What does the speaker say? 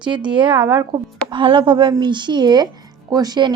দিয়ে আবার খুব ভালোভাবে মিশিয়ে কষিয়ে।